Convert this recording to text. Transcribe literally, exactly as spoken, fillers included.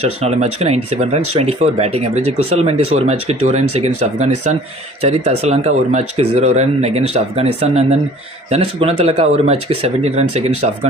நாலு மேட்ச்க்கு ninety seven runs twenty four batting average. Kusal Mendis ஒரு மேட்ச்க்கு two runs against Afghanistan. Charith Asalanka ஒரு மேட்ச்க்கு zero run against Afghanistan. And then Danushka Gunathilaka ஒரு மேட்ச்க்கு seventeen runs against Afghanistan.